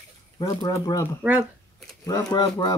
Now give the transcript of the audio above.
Rub, rub, rub. Rub. Rub, rub, rub.